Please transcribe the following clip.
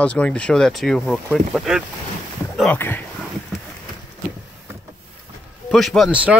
I was going to show that to you real quick, but okay. Push button start.